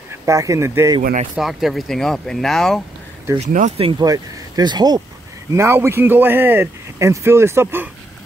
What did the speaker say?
Back in the day when I stocked everything up, and now there's nothing, but there's hope. Now we can go ahead and fill this up.